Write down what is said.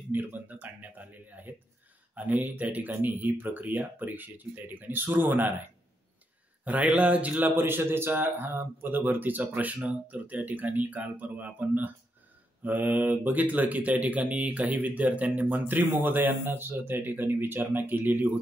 निर्बंध काढण्यात आलेले आहेत आणि त्या ठिकाणी ही प्रक्रिया परीक्षेची त्या ठिकाणी सुरू होणार आहे. राहिला जिल्हा परिषदेचा हा पदभरतीचा प्रश्न, तर त्या ठिकाणी काल परवा आपण बघितलं की त्या ठिकाणी काही विद्यार्थ्यांनी मंत्री महोदयांनाच त्या ठिकाणी विचारणा केलेली होती.